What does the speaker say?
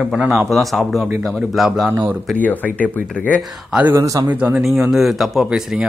பண்ணால் நான் அப்போ தான் சாப்பிடுவேன் அப்படின்ற மாதிரி பிளா பிளான்னு ஒரு பெரிய ஃபைட்டே போயிட்டு இருக்கு. அதுக்கு வந்து சம்யுக்தா வந்து நீங்கள் வந்து தப்பாக பேசுறீங்க.